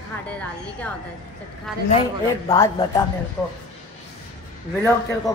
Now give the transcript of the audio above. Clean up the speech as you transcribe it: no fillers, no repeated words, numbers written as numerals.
खाड़े डाल ली, क्या होता है चटखारे? नहीं, एक बात बता मेरे को, व्लॉग तेरे को।